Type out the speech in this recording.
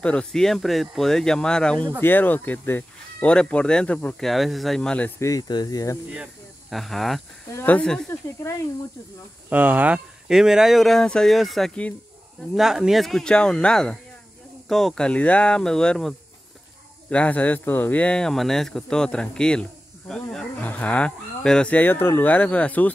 Pero siempre podés llamar a un siervo que te ore por dentro, porque a veces hay mal espíritu, decía él. Ajá. Pero entonces, hay muchos que creen y muchos no. Ajá. Y mira, yo gracias a Dios aquí ni he escuchado nada. Todo calidad, me duermo. Gracias a Dios todo bien, amanezco todo tranquilo. Ajá. Pero si hay otros lugares, pues asusta.